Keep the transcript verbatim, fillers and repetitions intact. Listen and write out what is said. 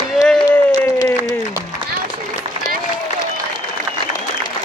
Yay!